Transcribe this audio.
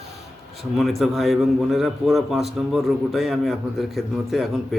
সম্মানিত ভাই এবং বোনেরা, পুরো 5 নম্বর রুকুটাই আমি আপনাদের খেদমতে এখন পেশ।